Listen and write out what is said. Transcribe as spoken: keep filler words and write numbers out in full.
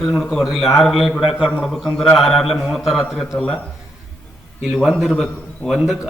ನೋಡ್ಕೋಬಾರ್ದು. ಇಲ್ಲಿ ಆರಲ್ಲೇ ಗುಣಾಕಾರ ಮಾಡ್ಬೇಕಂದ್ರೆ ಆರು ಆರ್ಲೆ ಮೂವತ್ತಾರು ಹತ್ರ ಇತ್ತಲ್ಲ, ಇಲ್ಲಿ ಒಂದು ಇರಬೇಕು. ಒಂದಕ್ಕೆ.